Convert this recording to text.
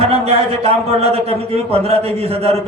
जायचं काम पडलं तर कमीत कमी 15 ते 20 हजार रुपये.